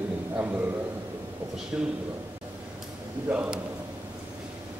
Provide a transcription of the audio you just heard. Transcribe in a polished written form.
In een andere ruimte, op verschillende ruimten. Niet allemaal.